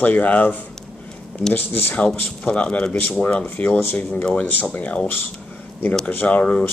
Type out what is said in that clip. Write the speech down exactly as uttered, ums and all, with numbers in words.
Play you have, and this just helps put out that Abyssal Warrior on the field so you can go into something else. You know, Kizaru.